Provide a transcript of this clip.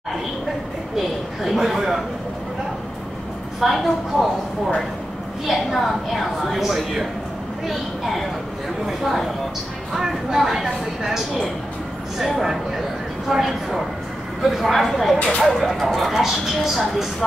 Để khởi hành. Final call for Vietnam Airlines VN Flight 920 departing for Phnom Penh. Passengers on this flight.